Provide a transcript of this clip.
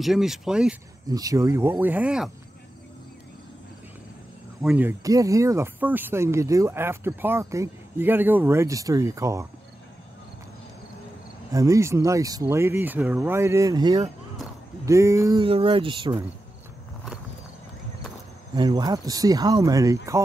Jimmy's Place and show you what we have. When you get here, the first thing you do after parking, you got to go register your car. And these nice ladies that are right in here do the registering. And we'll have to see how many cars.